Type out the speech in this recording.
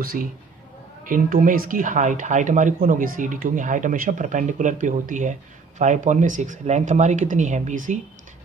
C into में इसकी height, height हमारी कौन होगी CD, क्योंकि हाइट हमेशा परपेंडिकुलर पे होती है। 5 अपॉन में 6। लेंथ हमारी कितनी है BC।